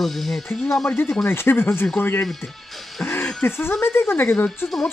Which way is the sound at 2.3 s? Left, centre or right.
Centre.